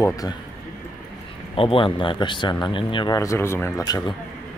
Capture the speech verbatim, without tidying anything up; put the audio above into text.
Obłędna jakaś cena, nie, nie bardzo rozumiem dlaczego.